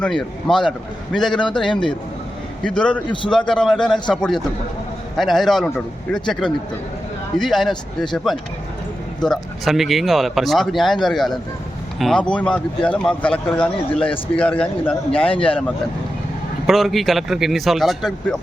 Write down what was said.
ఉండనియరు, మాదంటారు. మీ దగ్గర ఏమంటారు, ఏం చేయరు. ఈ దొర, ఈ సుధాకర్ రావు అంటే నాకు సపోర్ట్ చేస్తాడు కొంచెం. ఆయన హైదరాబాద్ ఉంటాడు, ఇక్కడ చక్రం తిప్పుతాడు. ఇది ఆయన చేసే పని దొర. సార్, మీకు ఏం కావాలి పరిస్థితి? మాకు న్యాయం జరగాలి అంతే. మా భూమి మాకు ఇప్పించాలి. మాకు కలెక్టర్ కానీ జిల్లా ఎస్పీ గారు కానీ ఇలా న్యాయం చేయాలి మాకు అంతే. ఇప్పటివరకు ఈ కలెక్టర్కి ఎన్నిసార్లు? కలెక్టర్.